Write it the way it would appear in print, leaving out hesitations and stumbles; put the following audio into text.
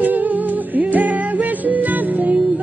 There is nothing.